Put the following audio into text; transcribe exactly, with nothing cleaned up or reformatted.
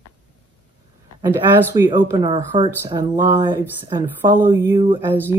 And as we open our hearts and lives and follow you as you